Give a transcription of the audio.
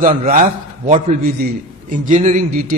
On raft, what will be the engineering detail?